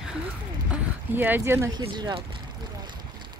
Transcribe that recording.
Я одену хиджаб.